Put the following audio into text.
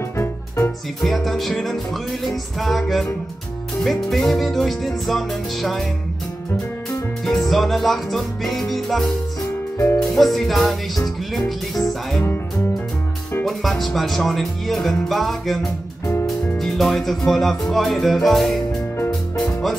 Sie fährt an schönen Frühlingstagen mit Baby durch den Sonnenschein. Die Sonne lacht und Baby lacht, muss sie da nicht glücklich sein? Und manchmal schauen in ihren Wagen die Leute voller Freude rein. Und